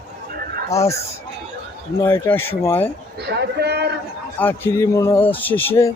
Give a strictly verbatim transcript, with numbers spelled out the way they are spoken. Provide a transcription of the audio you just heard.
আজ নয়টার সময় আখিরি মোনাজাত শেষে।